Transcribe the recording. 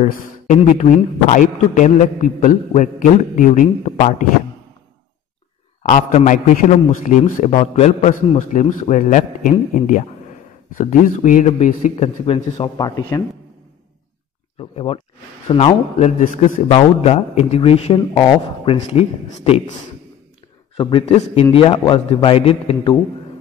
In between 5 to 10 lakh people were killed during the partition. After migration of Muslims, about 12% Muslims were left in India. So these were the basic consequences of partition. So now let's discuss about the integration of princely states. So British India was divided into